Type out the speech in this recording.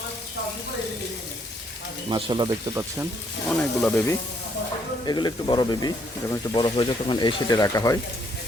মাশাআল্লাহ, দেখতে পাচ্ছেন অনেকগুলো বেবি। এগুলো একটু বড় বেবি, যখন একটু বড় হয়ে যায় তখন এই শেডে রাখা হয়।